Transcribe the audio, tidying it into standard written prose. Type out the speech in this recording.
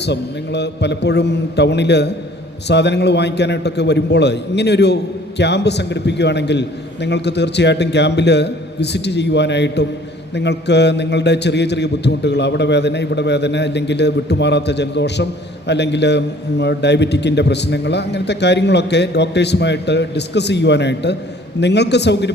നിങ്ങൾ പലപ്പോഴും ടൗണിൽ സാധനങ്ങൾ വാങ്ങിക്കാനായിട്ടൊക്കെ വരുമ്പോൾ ഇങ്ങനെയൊരു ക്യാമ്പ് സംഘടിപ്പിക്കുകയാണെങ്കിൽ നിങ്ങൾക്ക് തീർച്ചയായിട്ടും ക്യാമ്പിൽ വിസിറ്റ് ചെയ്യുവാനായിട്ടും നിങ്ങൾക്ക് നിങ്ങളുടെ ചെറിയ ചെറിയ ബുദ്ധിമുട്ടുകൾ, അവിടെ വേദന, ഇവിടെ വേദന, അല്ലെങ്കിൽ വിട്ടുമാറാത്ത ജലദോഷം, അല്ലെങ്കിൽ ഡയബറ്റിക്കിൻ്റെ പ്രശ്നങ്ങൾ, അങ്ങനത്തെ കാര്യങ്ങളൊക്കെ ഡോക്ടേഴ്സുമായിട്ട് ഡിസ്കസ് ചെയ്യുവാനായിട്ട് നിങ്ങൾക്ക്.